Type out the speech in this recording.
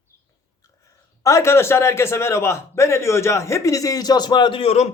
Arkadaşlar herkese merhaba. Ben Ali Hoca. Hepinize iyi çalışmalar diliyorum.